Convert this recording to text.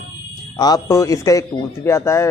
आप इसका एक टूल्स भी आता है।